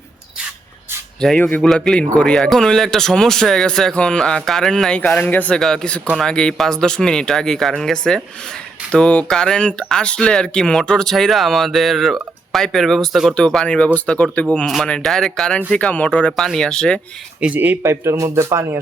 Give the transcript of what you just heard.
যাই হোক, এগুলা ক্লিন করি। এখন হইলে একটা সমস্যা হয়ে গেছে, এখন কারেন্ট নাই, কারেন্ট গেছে কিছুক্ষণ আগেই, 5-10 মিনিট আগেই কারেন্ট গেছে। তো কারেন্ট আসলে আর কি মোটর ছাইরা আমাদের পাইপের ব্যবস্থা করতে হবে, পানির ব্যবস্থা করতে হবে। মানে ডাইরেক্ট কারেন্ট থেকে মোটরে পানি আসে, এই যে এই পাইপটার মধ্যে পানি।